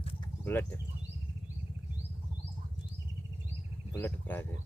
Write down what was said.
Bullet frog.